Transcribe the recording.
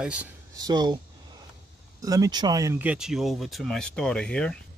So let me try and get you over to my starter here.